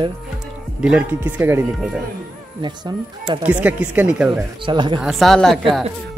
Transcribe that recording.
Dealer की किसका गाड़ी निकल रहा है? नेक्सॉन। किसका किसका निकल रहा है? साला का। साला का।